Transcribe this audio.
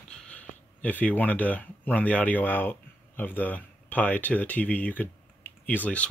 If you wanted to run the audio out of the Pi to the TV, you could easily switch.